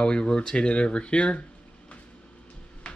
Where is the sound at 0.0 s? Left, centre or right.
Left.